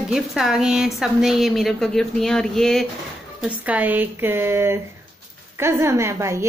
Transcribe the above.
Gifts आ गए हैं, सबने ये मीरब को गिफ्ट दिए हैं और ये उसका एक कज़न है भाई।